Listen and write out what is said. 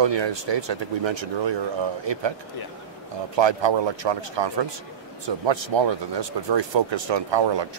In the United States, I think we mentioned earlier, APEC, Applied Power Electronics Conference. So much smaller than this, but very focused on power electronics.